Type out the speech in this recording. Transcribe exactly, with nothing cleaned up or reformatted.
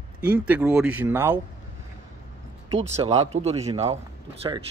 Íntegro, original. Tudo selado, tudo original, tudo certinho.